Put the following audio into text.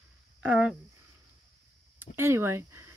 Anyway.